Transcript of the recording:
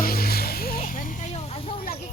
Ano, lagi.